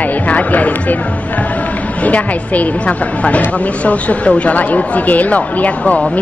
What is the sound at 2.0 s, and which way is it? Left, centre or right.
Speech, left.